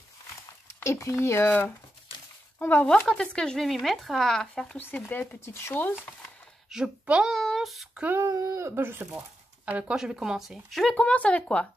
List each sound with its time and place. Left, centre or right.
0.8 s speech: left
1.2 s speech: left
2.6 s speech: left
3.1 s speech: centre
3.6 s speech: centre
4.7 s speech: left
6.7 s speech: centre
7.3 s speech: centre
8.3 s speech: right
9.7 s speech: right
9.9 s speech: centre
10.7 s speech: centre
11.0 s speech: centre